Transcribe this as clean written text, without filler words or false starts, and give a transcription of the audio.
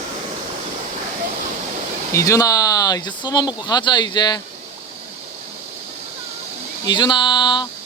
이준아, 이제 수만 먹고 가자, 이제. 이준아.